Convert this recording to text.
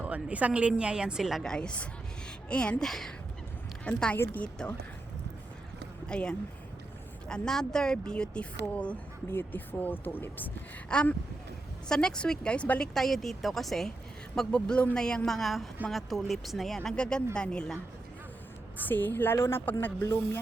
Isang linya yan sila, guys. And, tayo dito. Ayan. Another beautiful, beautiful tulips. Sa next week, guys, balik tayo dito kasi magbo-bloom na yung mga tulips na yan. Ang gaganda nila. See, lalo na pag nag-bloom yan.